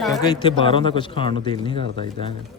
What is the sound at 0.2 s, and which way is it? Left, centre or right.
A man's voice, centre.